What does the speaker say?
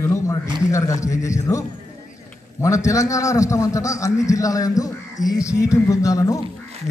మన డీజీ గారు కలిసి ఏం చేసిండ్రు, మన తెలంగాణ రాష్ట్రం అంతటా అన్ని జిల్లాల యందు ఈ షీటీమ్ బృందాలను.